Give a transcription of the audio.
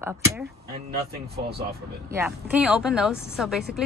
Up there. And nothing falls off of it. Yeah. Can you open those? So basically